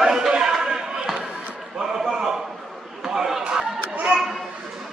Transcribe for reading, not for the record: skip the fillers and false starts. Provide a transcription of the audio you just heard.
برا برا.